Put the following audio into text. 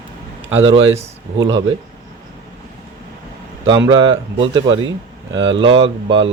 Otherwise ভুল হবে। তো আমরা বলতে পারি লগ বা।